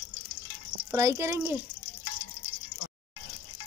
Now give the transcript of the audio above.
Fry करेंगे।